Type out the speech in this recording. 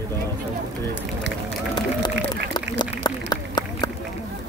잘 부탁드리겠습니다.